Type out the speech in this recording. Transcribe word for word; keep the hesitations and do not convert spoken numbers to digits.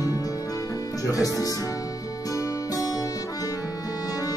Je reste ici.